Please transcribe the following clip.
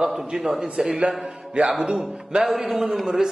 خلقت الجن والإنس إلا ليعبدون. ما أريد منهم من رزق.